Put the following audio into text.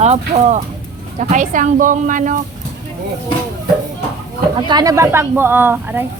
Opo. Tsaka isang buong manok. Magkano ba pag buo? Aray.